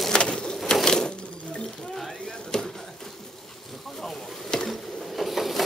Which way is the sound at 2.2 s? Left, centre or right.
Centre.